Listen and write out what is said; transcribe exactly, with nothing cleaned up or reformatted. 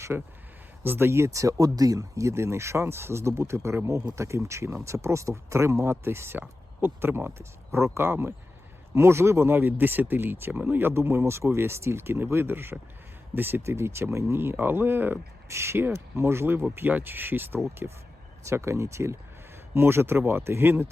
Здається, один єдиний шанс здобути перемогу таким чином. Це просто триматися. От триматися роками, можливо, навіть десятиліттями. Ну, я думаю, Московія стільки не видерже, десятиліттями ні, але ще, можливо, п'ять-шість років ця канітель може тривати. Гинути.